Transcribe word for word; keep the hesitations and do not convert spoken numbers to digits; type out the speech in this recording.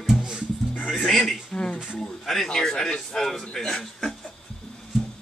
It's Andy. Looking forward. I didn't hear. I didn't. I wasn't paying attention.